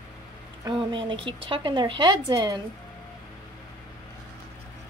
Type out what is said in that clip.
Oh man, they keep tucking their heads in.